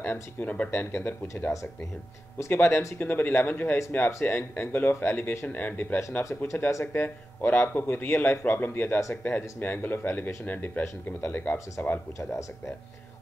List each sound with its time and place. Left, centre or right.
0.0 s speech: left
2.5 s speech: left
6.2 s speech: left
12.2 s speech: left